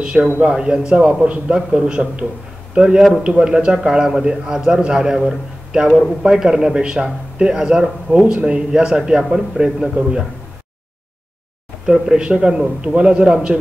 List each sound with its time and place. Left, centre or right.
0.0 s a man's voice: right
11.8 s a man's voice: centre